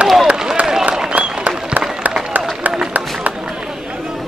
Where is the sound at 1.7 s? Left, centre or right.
Right.